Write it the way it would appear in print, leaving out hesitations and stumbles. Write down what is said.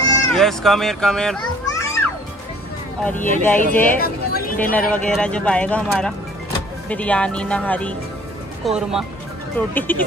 Yes, come here, come here. और ये guys है डिनर वगैरह जब आएगा हमारा, बिरयानी, नहारी, कोरमा, रोटी।